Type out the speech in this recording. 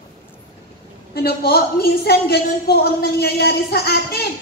Ano po? Minsan ganun po ang nangyayari sa atin.